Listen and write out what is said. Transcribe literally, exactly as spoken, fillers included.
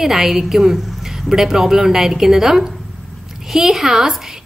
ഏതായിരിക്കും ഇവിടെ പ്രോബ്ലം ഉണ്ടായിരിക്കുന്നത്? He has.